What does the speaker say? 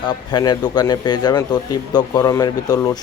ফ্যানের দোকানে পেয়ে যাবেন। তো তীব্র গরমের ভিতর লোড।